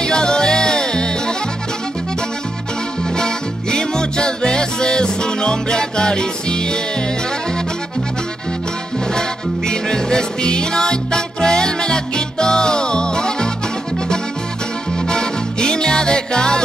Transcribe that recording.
Yo adoré y muchas veces su nombre acaricié. Vino el destino y tan cruel me la quitó y me ha dejado.